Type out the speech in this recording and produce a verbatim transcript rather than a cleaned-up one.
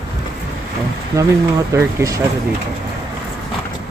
Oh, daming mga Turkish ano dito.